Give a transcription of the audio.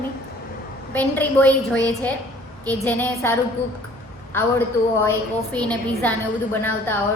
Pantry boy જોઈએ છે કે જેને સારું કુક આવડતું હોય, કોફી ને પીઝા ને એવું બધું બનાવતા આવડતું.